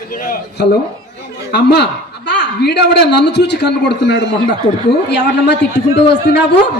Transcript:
Hello అమ్మా, వీడెవడే నన్ను చూచి కన్ను కొడుతున్నాడు మొండా కొడుకు. ఎవరినమ్మా తిట్టుకుంటూ వస్తున్నావు?